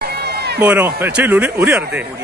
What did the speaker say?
Bueno, el Chelo Uriarte.